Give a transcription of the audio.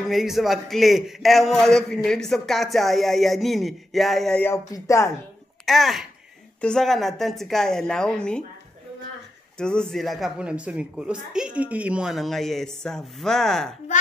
Filmeli biso baclé moko azofilmeli biso carte ya nini ya hôpital. Ah, tozaka na tante kaka ya Naomi, tozozelaka mpona biso mikolo. Ii, mwana ngai ye, ça va.